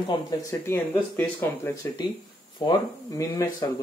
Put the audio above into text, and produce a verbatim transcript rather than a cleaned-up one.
Complexity and the space complexity for min-max algorithm.